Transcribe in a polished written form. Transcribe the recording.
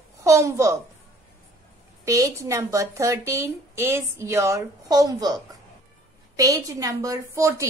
Homework. Page number 13 is your homework. Page number 14.